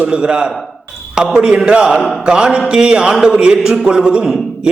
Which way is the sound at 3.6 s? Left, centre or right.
Centre.